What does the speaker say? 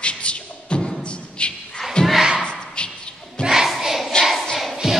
I dressed and dressed and.